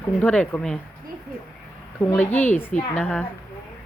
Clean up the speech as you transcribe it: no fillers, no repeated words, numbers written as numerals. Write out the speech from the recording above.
ถุงเท่าไหร่ก็แม่ 20 ถุงละ20นะคะ